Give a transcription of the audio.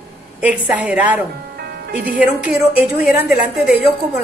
Exageraron y dijeron que ellos eran delante de ellos como